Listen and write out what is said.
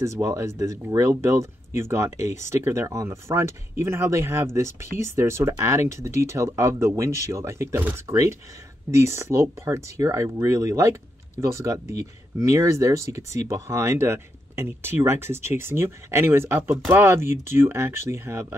As well as this grill build. You've got a sticker there on the front. Even how they have this piece there sort of adding to the detail of the windshield. I think that looks great. The slope parts here I really like. You've also got the mirrors there so you could see behind any T-Rexes chasing you. Anyways, up above you do actually have